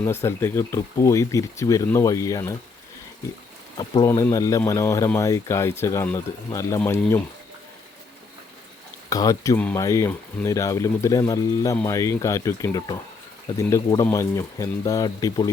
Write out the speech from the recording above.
എന്ന സ്ഥലത്തേക്ക് ട്രിപ്പ് പോയി തിരിച്ച് വരുന്ന വഴിയാണ്. അപ്പോഴാണ് നല്ല മനോഹരമായ കാഴ്ച കാണുന്നത്. നല്ല മഞ്ഞും കാറ്റും മഴയും. ഇന്ന് രാവിലെ മുതലേ നല്ല മഴയും കാറ്റുമൊക്കെ ഉണ്ട് കേട്ടോ. അതിന്റെ കൂടെ മഞ്ഞും. എന്താ അടിപൊളി.